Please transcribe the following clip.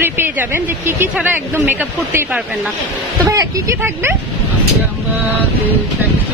পেয়ে যাবেন যে কি কি ছাড়া একদম মেকআপ করতেই পারবেন না। তো ভাইয়া কি কি থাকবে? আজকে আমরা এই প্যাকেজটা।